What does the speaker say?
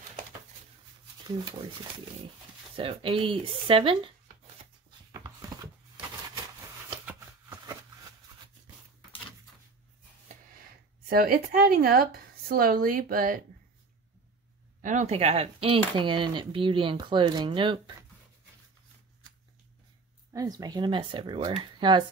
2, 40, 60, 80. So 87. So it's adding up slowly, but I don't think I have anything in beauty and clothing. Nope. I'm just making a mess everywhere. Guys,